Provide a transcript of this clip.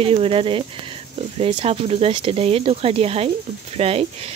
फैदोंमोन आरो। ओमफ्राय साहा फुदुंगासिनो दायो दखानियाहाय। ओमफ्राय।